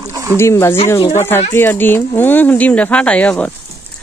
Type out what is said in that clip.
ডিম ভাজি করবো, কথা প্রিয় ডিম। ডিমটা ফাটাই আবার।